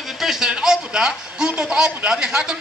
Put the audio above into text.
De beste en Alpenda, goed op Alpenda, die gaat hem.